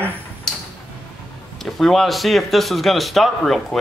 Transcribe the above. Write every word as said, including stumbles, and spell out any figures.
If we want to see if this is gonna start real quick.